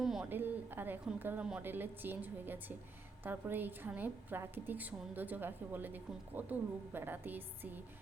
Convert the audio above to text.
Model আর এখনকার মডেলের change হয়ে গেছে। তারপরে এইখানে প্রাকৃতিক সৌন্দর্য কাকে বলে দেখুন, কত লোক বেড়াতে এসছে।